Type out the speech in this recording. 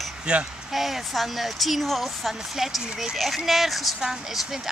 Ja. Hè, van 10 hoog van de flat en die weet echt nergens van. En ze vindt